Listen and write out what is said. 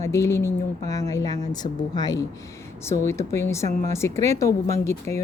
Daily ninyong pangangailangan sa buhay. So ito po yung isang mga sikreto, bumanggit kayo.